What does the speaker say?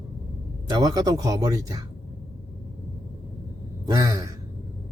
แต่ว่าก็ต้องขอบริจาค